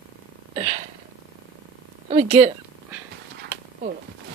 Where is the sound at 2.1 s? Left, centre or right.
Centre.